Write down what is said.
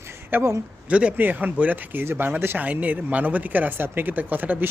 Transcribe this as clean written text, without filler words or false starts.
এবং যদি আপনি এখন বইলা থাকি যে বাংলাদেশে আইনের মানবাধিকার আছে, আপনি কি তার কথাটা?